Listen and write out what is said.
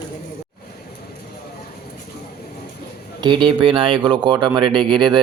TDP నాయకులు కోటంరెడ్డి గిరిధర్.